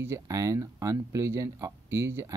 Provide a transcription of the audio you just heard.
Is an